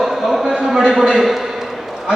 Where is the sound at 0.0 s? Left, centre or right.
Centre.